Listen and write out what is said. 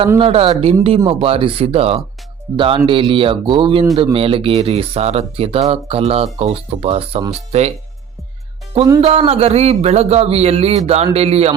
ಕನ್ನಡ ಡಿಂಡಿಮ ಬಾರಿಸಿದ ದಾಂಡೇಲಿಯ ಗೋವಿಂದ ಮೇಲಗೇರಿ ಸಾರಥ್ಯದ ಕಲಾ ಕೌಸ್ತುಭ ಸಂಸ್ಥೆ. ಕುಂದಾನಗರಿ ಬೆಳಗಾವಿಯಲ್ಲಿ ದಾಂಡೇಲಿಯ.